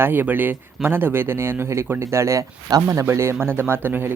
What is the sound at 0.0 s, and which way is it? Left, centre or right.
Speech, right.